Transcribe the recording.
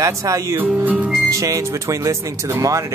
That's how you change between listening to the monitor.